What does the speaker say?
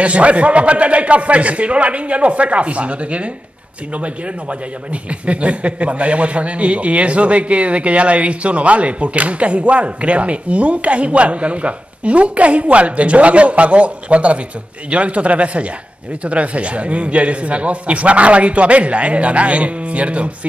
Pues eso es lo que tenéis que hacer, que si no la niña no se casa. ¿Y si no te quieren? Si no me quieren, no vayáis a venir. Mandáis a vuestro enemigo. Y eso de que ya la he visto no vale, porque nunca es igual, créanme, nunca es igual. Nunca, nunca. Nunca es igual. De hecho, Paco, ¿cuánto la has visto? Yo la he visto tres veces ya. Yo la he visto tres veces ya. Ya dice una cosa. Y fue a Málaga a verla, ¿eh? También, cierto.